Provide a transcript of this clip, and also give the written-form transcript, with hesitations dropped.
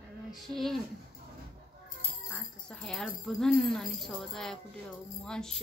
Raashin maanta waxyaalo badan ani soo wadaya ku dhigo. Maasha.